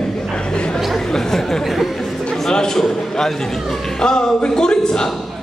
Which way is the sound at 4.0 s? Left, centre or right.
Centre.